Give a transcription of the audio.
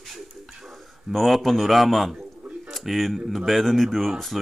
Nova panorama in nobeden ni bil.